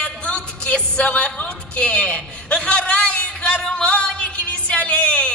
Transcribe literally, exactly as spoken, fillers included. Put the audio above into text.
Дудкі, самагудкі, грай, гармонік, весялей.